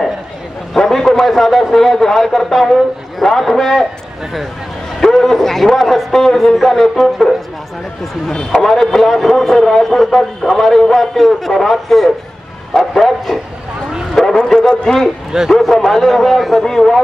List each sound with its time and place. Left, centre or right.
0.7 s a man's voice: centre
5.0 s a man's voice: centre
8.3 s a man's voice: centre
8.5 s a man's voice: centre
15.5 s a man's voice: centre